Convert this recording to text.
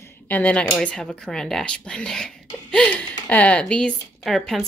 And then I always have a Caran d'Ache blender. These are pencil.